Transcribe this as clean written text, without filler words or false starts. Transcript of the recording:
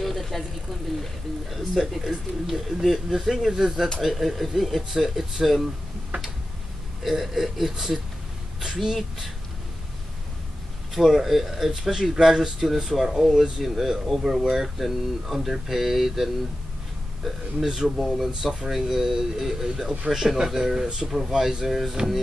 That لازم يكون بال But the thing is that I think it's a treat for especially graduate students who are always overworked and underpaid and miserable and suffering the oppression of their supervisors and.